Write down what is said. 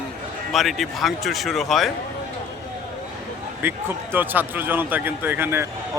বাড়িটি ভাঙচুর শুরু হয়। বিক্ষুব্ধ ছাত্র জনতা কিন্তু এখানে।